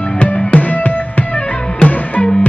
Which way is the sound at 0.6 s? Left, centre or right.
Left.